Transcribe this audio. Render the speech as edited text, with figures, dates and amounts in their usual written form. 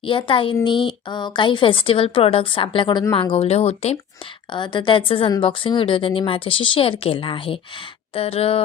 या ताईंनी काही फेस्टिवल प्रोडक्ट्स आपल्याकडून मागवले होते, तर त्याचंच अनबॉक्सिंग व्हिडिओ त्यांनी माझ्याशी शेअर केला आहे. तर.